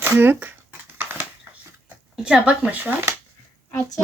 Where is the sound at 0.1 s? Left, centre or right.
Right.